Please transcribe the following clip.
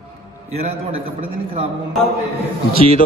یار، ایہہ تہاڈے کپڑے تے نہیں خراب ہون؟ جی۔